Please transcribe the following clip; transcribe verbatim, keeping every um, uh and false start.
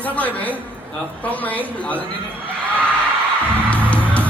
สักหน่อยไหม เอา ต้องไหม เอาสักนิดนึง